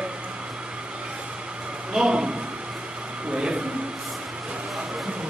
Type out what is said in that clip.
Nome, o F.